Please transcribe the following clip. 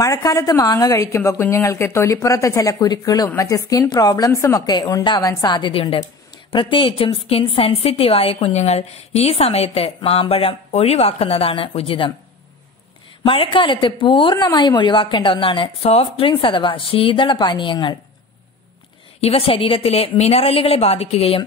മഴക്കാലത്ത് മാങ്ങ കഴിക്കുമ്പോൾ കുഞ്ഞുങ്ങൾക്ക് തൊലിപ്പുറത്തെ ചില കുരുക്കളും മറ്റ് സ്കിൻ പ്രോബ്ലംസും ഒക്കെ ഉണ്ടാവാൻ സാധ്യതയുണ്ട്. പ്രത്യേകിച്ചും സ്കിൻ സെൻസിറ്റീവായ കുഞ്ഞുങ്ങൾ ഈ സമയത്ത് മാമ്പഴം ഒഴിവാക്കുന്നതാണ് ഉചിതം. മഴക്കാലത്ത് പൂർണ്ണമായും ഒഴിവാക്കേണ്ട ഒന്നാണ് സോഫ്റ്റ് ഡ്രിങ്ക്സ് അഥവാ ശീതളപാനീയങ്ങൾ. ഇവ ശരീരത്തിലെ മിനറലുകളെ ബാധിക്കുകയും